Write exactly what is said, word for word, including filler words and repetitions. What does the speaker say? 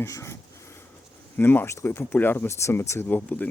Нема ж такої популярності саме цих двох будинків.